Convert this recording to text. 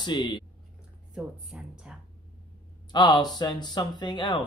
See, thought Santa. I'll send something else.